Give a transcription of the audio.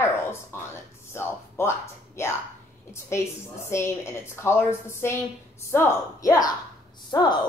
On itself, but yeah, its face is the same and its color is the same, so yeah, so.